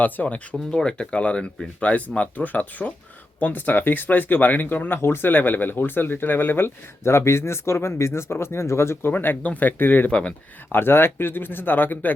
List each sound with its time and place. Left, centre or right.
0.0 s speech: left
0.7 s speech: centre; by 10.1 s left
10.1 s speech: centre
10.7 s speech: left